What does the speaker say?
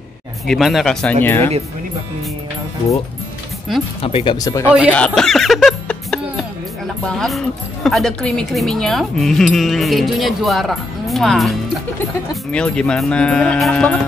Gimana rasanya? Ini bakmi Bu? Sampai gak bisa berkata-kata. Oh, iya. Enak banget. Ada creamy-creaminya. Kejunya juara. Wah. Mil gimana? Enak banget.